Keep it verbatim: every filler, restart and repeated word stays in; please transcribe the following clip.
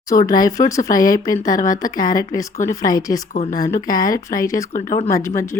So dry fruits fry అయిపోయిన తర్వాత carrot వేసుకొని ఫ్రై చేసుకున్నాను. క్యారెట్ ఫ్రై చేసుకునేటప్పుడు మధ్య మధ్యలో.